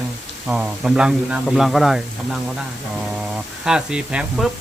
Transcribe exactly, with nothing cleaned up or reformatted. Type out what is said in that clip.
อ๋อกำลัง อยู่น้ำดี กำลังก็ได้ กำลังก็ได้ อ๋อ ถ้าสี่แผงปุ๊บ